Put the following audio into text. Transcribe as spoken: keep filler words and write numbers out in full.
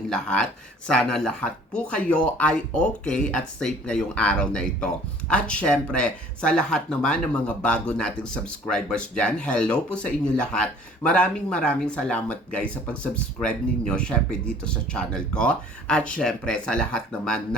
Lahat. Sana lahat po kayo ay okay at safe ngayong araw na ito. At syempre, sa lahat naman ng mga bago nating subscribers dyan, hello po sa inyo lahat. Maraming maraming salamat guys sa pag-subscribe ninyo syempre dito sa channel ko. At syempre, sa lahat naman.